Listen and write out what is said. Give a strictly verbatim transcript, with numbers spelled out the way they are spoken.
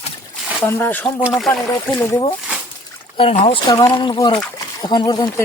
তো আমরা সম্পূর্ণ পানিটা ফেলে দেবো, কারণ হাউসটা বানানোর পর এখন পর্যন্ত।